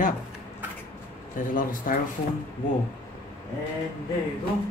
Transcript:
Up. There's a lot of styrofoam. Whoa. And there you go.